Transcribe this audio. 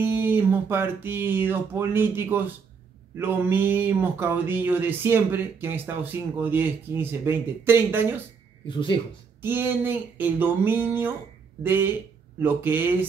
Mismos partidos políticos, los mismos caudillos de siempre, que han estado 5, 10, 15, 20, 30 años. Y sus hijos. Tienen el dominio de lo que es.